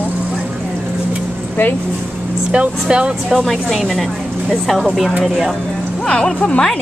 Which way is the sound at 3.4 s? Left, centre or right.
Centre.